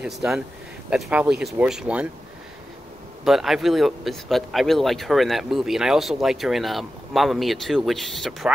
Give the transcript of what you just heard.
Has done. That's probably his worst one. But I really liked her in that movie, and I also liked her in Mamma Mia 2, which surprised.